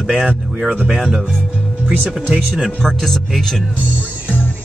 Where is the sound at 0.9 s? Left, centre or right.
Centre.